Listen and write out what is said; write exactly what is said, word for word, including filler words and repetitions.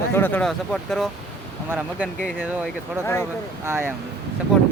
થોડો થોડો સપોર્ટ કરો. અમારા મગન કહે છે તો કે થોડો થોડો, હા, એમ સપોર્ટ.